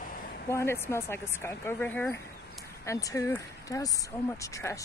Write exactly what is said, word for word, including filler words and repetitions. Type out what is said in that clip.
One, it smells like a skunk over here, and two, there's so much trash.